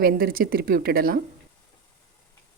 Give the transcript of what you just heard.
வெந்துருச்சு, திருப்பி விட்டுடலாம்.